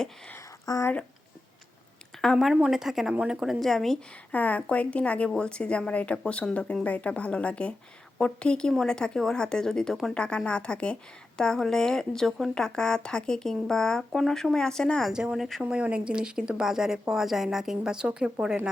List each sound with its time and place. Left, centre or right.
0.6 s speech: left
2.3 s a woman's voice: centre
3.6 s a woman's voice: centre
4.3 s a woman's voice: left; by 15.1 s centre
15.1 s speech: centre